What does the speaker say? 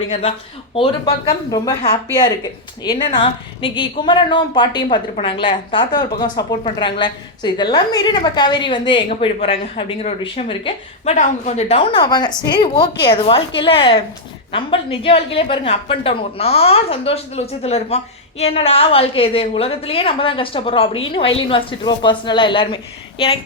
அப்படிங்கிறது தான். ஒரு பக்கம் ரொம்ப ஹாப்பியாக இருக்குது. என்னென்னா, இன்னைக்கு குமரனும் பாட்டியும் பார்த்துட்டு போனாங்களே, தாத்தா ஒரு பக்கம் சப்போர்ட் பண்ணுறாங்களே. ஸோ இதெல்லாம் மீறி நம்ம காவேரி வந்து எங்கே போயிட்டு போகிறாங்க அப்படிங்கிற ஒரு விஷயம் இருக்குது. பட் அவங்க கொஞ்சம் டவுன் ஆவாங்க. சரி ஓகே, அது வாழ்க்கையில் நம்ம நிஜ வாழ்க்கையிலே பாருங்கள், up and down. ஒரு நாள் சந்தோஷத்தில் உச்சத்தில் இருப்போம். என்னடா வாழ்க்கை இது, உலகத்துலேயே நம்ம தான் கஷ்டப்படுறோம் அப்படின்னு வயலின் வாசிச்சுட்டு இருப்போம் பர்சனலாக எல்லாருமே. எனக்கு.